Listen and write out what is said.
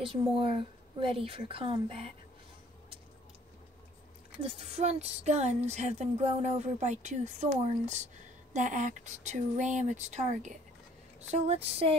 Is more ready for combat. The front's guns have been grown over by two thorns that act to ram its target. So let's say